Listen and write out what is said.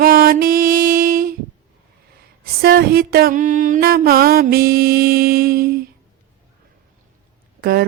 भवानी सहितं नमामि.